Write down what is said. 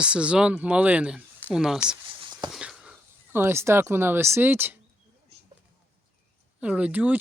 Сезон малини у нас. Ось так вона висить. Родюча.